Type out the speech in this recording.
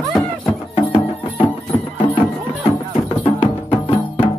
(no speech)